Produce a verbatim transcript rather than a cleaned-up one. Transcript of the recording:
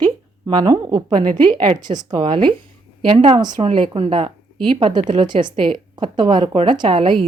మనం ఉప్పు అనేది యాడ్ చేసుకోవాలి. ఎండ అవసరం లేకుండా ఈ పద్ధతిలో చేస్తే కొత్త వారు కూడా చాలా.